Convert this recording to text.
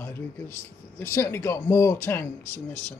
Because they've certainly got more tanks than this.